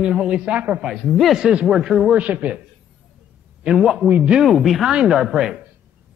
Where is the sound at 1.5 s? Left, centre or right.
Centre.